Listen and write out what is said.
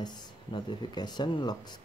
Notification lock.